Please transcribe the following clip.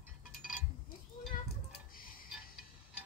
This one now come off?